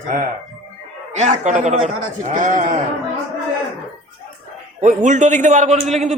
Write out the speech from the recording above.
হ্যাঁ। কাটো, কাটো, কাটো। ওই উল্টো দিক দিয়ে বার করে দিলে কিন্তু।